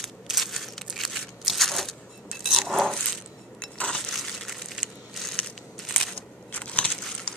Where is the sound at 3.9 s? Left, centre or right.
Centre.